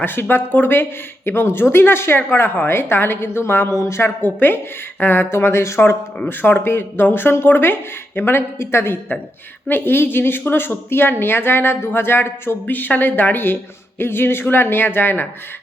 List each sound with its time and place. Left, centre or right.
0.0 s speech: left
4.2 s speech: left
6.2 s speech: left